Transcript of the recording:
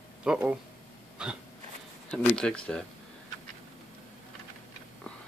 Uh-oh. Let me fix that.